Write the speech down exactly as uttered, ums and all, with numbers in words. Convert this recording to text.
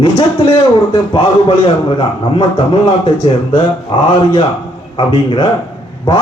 நிஜத்திலே ஒருத்தன் பாகுபலியா இருந்திருக்கான். நம்ம தமிழ்நாட்டை சேர்ந்த ஆர்யா அப்படிங்கிற.